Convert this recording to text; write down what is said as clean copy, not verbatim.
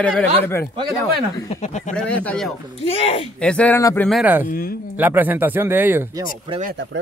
Espere. Porque está buena. Pruebe esta, viejo. ¿Qué? Esas eran las primeras. La presentación de ellos. Viejo, pruebe esta.